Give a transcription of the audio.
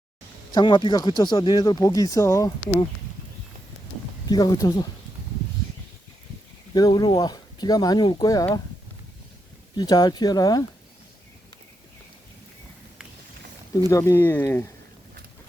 장마비가 그쳐서 니네들 복이 있어. 어. 비가 그쳐서. 그래서 오늘 와. 비가 많이 올 거야. 비 잘 피해라. 등점이.